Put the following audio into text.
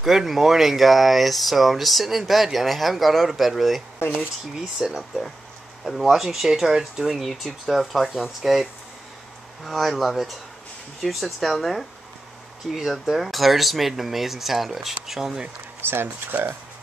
Good morning, guys. So I'm just sitting in bed, and I haven't got out of bed really. My new TV sitting up there. I've been watching Shaytards, doing YouTube stuff, talking on Skype. Oh, I love it. Computer sits down there. TV's up there. Clara just made an amazing sandwich. Show them your sandwich, Clara.